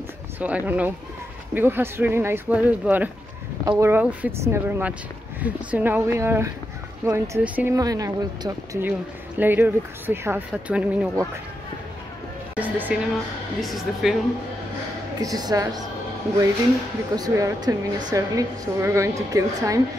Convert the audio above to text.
So I don't know. Vigo has really nice weather, but our outfits never match. So now we are going to the cinema and I will talk to you later because we have a 20-minute walk. This is the cinema, this is the film, this is us waiting because we are 10 minutes early, so we're going to kill time.